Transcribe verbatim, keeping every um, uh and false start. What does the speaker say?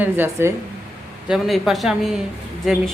আছে, যেমন এই পাশে আমি যে।